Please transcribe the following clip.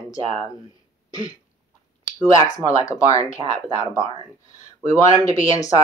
And who acts more like a barn cat without a barn? We want them to be inside.